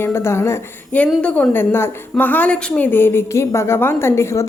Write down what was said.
ചെയ്യേണ്ടതാണ്. എന്തുകൊണ്ടെന്നാൽ മഹാലക്ഷ്മി ദേവിക്ക് ഭഗവാൻ തന്റെ